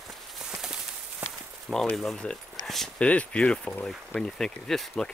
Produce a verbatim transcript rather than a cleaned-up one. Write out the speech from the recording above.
Molly loves it. It is beautiful, like when you think, just look.